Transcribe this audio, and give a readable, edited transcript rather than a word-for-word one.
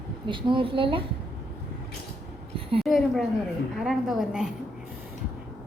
വിഷ്ണു വരില്ലല്ലോ. വരുമ്പോഴാന്ന് പറയും. ആരാണെന്തോ തന്നെ.